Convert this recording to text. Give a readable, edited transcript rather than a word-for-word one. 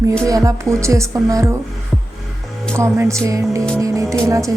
మీరు ఎలా పూజ చేసుకున్నారో కామెంట్ చేయండి. నేనైతే ఇలా.